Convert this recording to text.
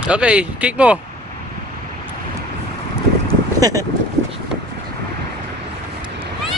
Okay, kick mo.